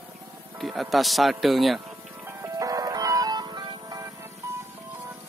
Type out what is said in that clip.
Di atas sadelnya.